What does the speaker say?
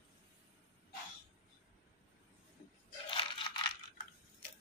(no speech)